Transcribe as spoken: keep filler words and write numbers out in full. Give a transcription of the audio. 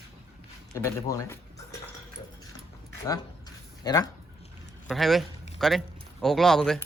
จะเป็นในพวกนี้ ฮะ เห็นนะ รถให้เว้ยก็ดิโอกล้อมึงเลย